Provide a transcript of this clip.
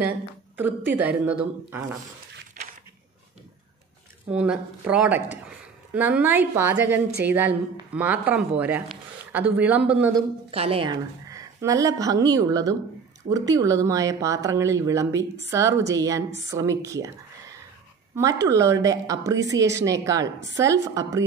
തൃപ്തി തരുന്നതും ആണ്. 3. പ്രോഡക്റ്റ്. നന്നായി പാചകം ചെയ്താൽ മാത്രം പോരാ, അത് വിളമ്പുന്നതും കലയാണ്. നല്ല ഭംഗിയുള്ളതും വൃത്തിയുള്ളതുമായ പാത്രങ്ങളിൽ വിളമ്പി സെർവ് ചെയ്യാൻ ശ്രമിക്കുക. മറ്റുള്ളവരുടെ അപ്രീസിയേഷനേക്കാൾ സെൽഫ്.